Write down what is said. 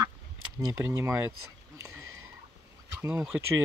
Не принимаются. Ну, хочу я.